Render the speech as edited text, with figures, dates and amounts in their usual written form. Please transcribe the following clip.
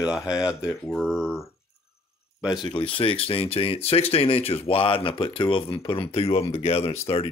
That I had that were basically 16 inches wide, and I put two of them together, and it's 30.